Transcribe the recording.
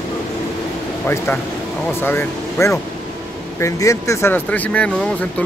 Ahí está, vamos a ver. Bueno, pendientes a las 3:30 nos vemos en Toluca.